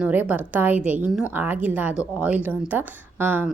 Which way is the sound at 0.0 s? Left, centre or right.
Centre.